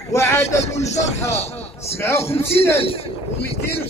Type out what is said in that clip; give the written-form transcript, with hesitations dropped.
وعدد الجرحى 57,200.